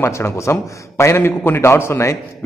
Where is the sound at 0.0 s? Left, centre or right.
Left.